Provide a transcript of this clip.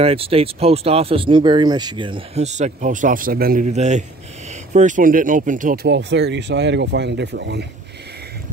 United States Post Office, Newberry, Michigan. This is the second post office I've been to today. First one didn't open until 12:30, so I had to go find a different one.